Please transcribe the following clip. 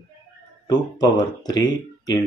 2 power 3.